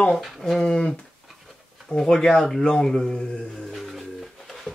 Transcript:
On regarde l'angle.